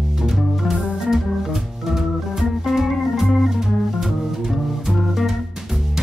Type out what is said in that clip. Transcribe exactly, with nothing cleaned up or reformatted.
(no speech)